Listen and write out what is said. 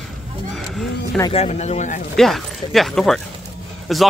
Can I grab another one? Yeah, go for it. This is all.